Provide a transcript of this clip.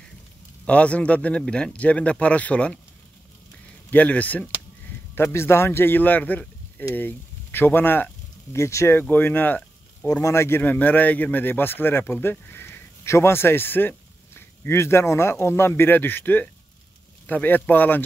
Ağzının tadını bilen, cebinde parası olan gelvesin. Tabi biz daha önce yıllardır çobana, geçe, koyuna, ormana girme, meraya girme diye baskılar yapıldı. Çoban sayısı 100'den 10'a, 10'dan 1'e düştü. Tabi et bağlanacak.